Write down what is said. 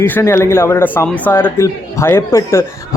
ഭീഷണി അല്ലെങ്കിൽ അവരുടെ സംസാരത്തിൽ ഭയപ്പെട്ട്.